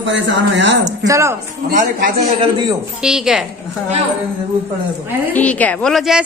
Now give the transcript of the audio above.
परेशान हो यार। चलो हमारे खाते से कर दियो। ठीक है, जरूरत पड़े तो। ठीक है, बोलो जय।